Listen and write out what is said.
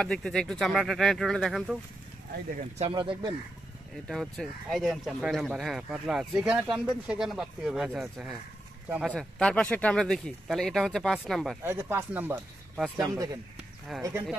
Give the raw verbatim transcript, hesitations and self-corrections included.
দেখতে চাই একটু চামড়াটা টেনে টেনে দেখান তো। এই দেখেন চামড়া দেখবেন, এটা হচ্ছে এই দেখেন চামড়া ছয় নাম্বার। হ্যাঁ, পাতলা আছে, যেখানে টানবেন সেখানে বাড়তি হবে। আচ্ছা আচ্ছা, হ্যাঁ, আচ্ছা, তার পাশেরটা আমরা দেখি। তাহলে এটা হচ্ছে পাঁচ নাম্বার। এই যে পাঁচ নাম্বার, পাঁচ নাম্বার দেখেন। হ্যাঁ। এখানটা।